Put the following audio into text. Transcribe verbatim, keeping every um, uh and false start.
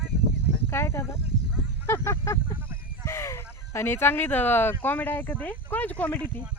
काय का आणि चांगली कॉमेडी आहे का ते? कोणाची कॉमेडी ती?